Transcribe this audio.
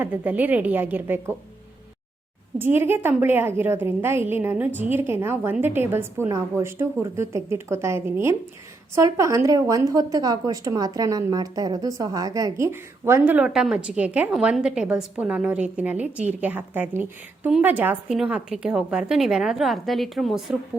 ಹದದಲ್ಲಿ ರೆಡಿಯಾಗಿರಬೇಕು. ಜೀರಿಗೆ ತಂಬುಳಿ ಆಗಿರೋದ್ರಿಂದ ಇಲ್ಲಿ ನಾನು ಜೀರಿಗೆನ 1 ಟೇಬಲ್ ಸ್ಪೂನ್ ಆಗುವಷ್ಟು ಹುರಿದು ತೆಗೆದಿಟ್ಕೋತಾ ಇದ್ದೀನಿ. ಸ್ವಲ್ಪ ಅಂದರೆ ಒಂದು ಹೊತ್ತಿಗೆ ಆಗುವಷ್ಟು ಮಾತ್ರ ನಾನು ಮಾಡ್ತಾ ಇರೋದು. ಸೊ ಹಾಗಾಗಿ ಒಂದು ಲೋಟ ಮಜ್ಜಿಗೆಗೆ 1 ಟೇಬಲ್ ಸ್ಪೂನ್ ಅನ್ನೋ ರೀತಿಯಲ್ಲಿ ಜೀರಿಗೆ ಹಾಕ್ತಾ ಇದ್ದೀನಿ. ತುಂಬ ಜಾಸ್ತಿನೂ ಹಾಕಲಿಕ್ಕೆ ಹೋಗಬಾರ್ದು. ನೀವೇನಾದರೂ ಅರ್ಧ ಲೀಟ್ರ್ ಮೊಸರು.